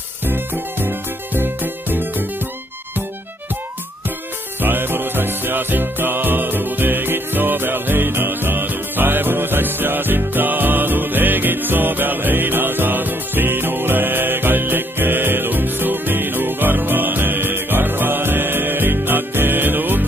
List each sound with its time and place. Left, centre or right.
0.2 s music: right
4.6 s music: right